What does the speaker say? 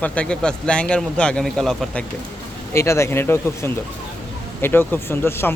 Offer থাকবে, plus লেহেঙ্গার মধ্যে আগামীকাল অফার থাকবে। এটা দেখেন, এটাও খুব সুন্দর, এটাও খুব সুন্দর।